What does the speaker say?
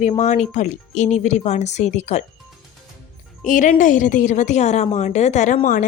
விமானி பலி. இனி விரிவான செய்திகள். 2026ஆம் ஆண்டு தரமான